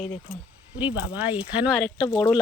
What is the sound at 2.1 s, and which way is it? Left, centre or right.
Speech, centre.